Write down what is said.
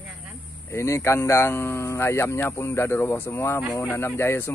Ini kandang ayamnya pun udah diroboh semua, mau nanam jahe semua.